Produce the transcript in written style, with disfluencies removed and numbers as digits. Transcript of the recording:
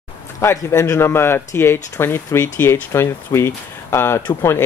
Alright, you have engine number TH23, TH23, 2.8.